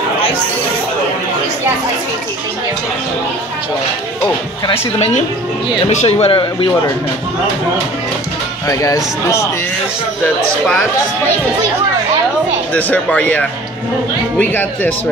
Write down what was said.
Ice. Yes, ice cream tea. Thank you. Oh, can I see the menu? Yeah. Let me show you what we ordered. All right, guys, this is the spot. Basically, order everything. Dessert bar, yeah. We got this.